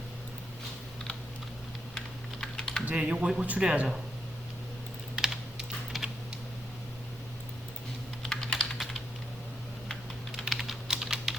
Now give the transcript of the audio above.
이제 요거 호출해야죠.